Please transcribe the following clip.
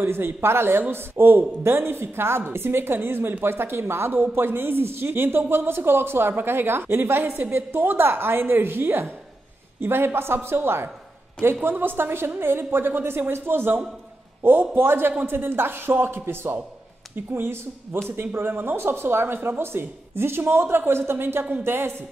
Aí paralelos ou danificado, esse mecanismo ele pode estar queimado ou pode nem existir. E então quando você coloca o celular para carregar, ele vai receber toda a energia e vai repassar para o celular. E aí quando você está mexendo nele, pode acontecer uma explosão ou pode acontecer dele dar choque, pessoal. E com isso você tem problema não só para o celular, mas para você. Existe uma outra coisa também que acontece.